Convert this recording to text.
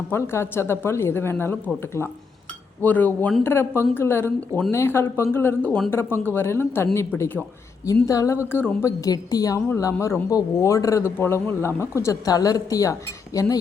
பால், காய்ச்சாத பால் எது வேணாலும் போட்டுக்கலாம். ஒரு 1.5 பங்குலேருந்து 1.25 பங்குலேருந்து 1.5 பங்கு வரையிலும் தண்ணி பிடிக்கும். இந்த அளவுக்கு ரொம்ப கெட்டியாகவும் இல்லாமல் ரொம்ப ஓடுறது போலவும் இல்லாமல் கொஞ்சம் தளர்த்தியாக, ஏன்னா.